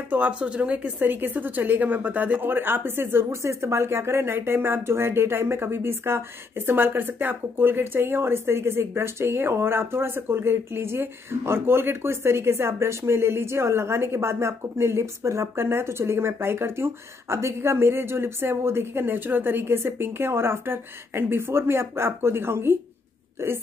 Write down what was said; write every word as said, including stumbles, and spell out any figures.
तो आप सोच रहे होंगे किस तरीके से, तो चलिएगा मैं बता दें। और आप इसे जरूर से इस्तेमाल क्या करें नाइट टाइम में, आप जो है डे टाइम में कभी भी इसका इस्तेमाल कर सकते हैं। आपको कोलगेट चाहिए और इस तरीके से एक ब्रश चाहिए और आप थोड़ा सा कोलगेट लीजिए और कोलगेट को इस तरीके से आप ब्रश में ले लीजिए और लगाने के बाद में आपको अपने लिप्स पर रब करना है। तो चलिएगा मैं अप्लाई करती हूँ। अब देखिएगा मेरे जो लिप्स हैं वो देखिएगा नेचुरल तरीके से पिंक है और after and before भी आप, आपको दिखाऊंगी। तो इस।